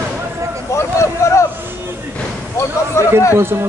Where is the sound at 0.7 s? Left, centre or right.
Left.